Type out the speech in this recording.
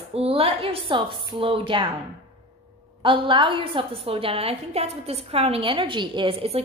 Let yourself slow down. Allow yourself to slow down. And I think that's what this crowning energy is. It's like